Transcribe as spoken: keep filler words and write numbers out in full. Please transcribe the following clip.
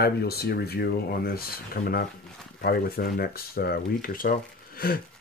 You'll see a review on this coming up probably within the next uh, week or so.